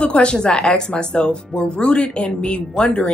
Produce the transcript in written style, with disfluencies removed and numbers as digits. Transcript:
The questions I asked myself were rooted in me wondering